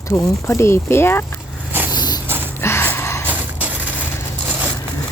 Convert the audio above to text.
ถุงพอดีเปี้ย